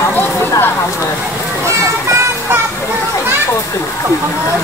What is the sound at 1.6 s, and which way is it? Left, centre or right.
Music, right.